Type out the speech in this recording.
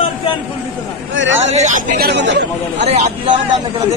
আরে আড্ডিটার মধ্যে।